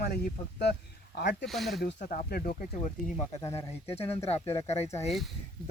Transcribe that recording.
मला ही फक्त 8 ते 15 दिवसात आपल्या डोक्याच्या वरती ही मका जाणार आहे. त्याच्यानंतर आपल्याला करायचं आहे.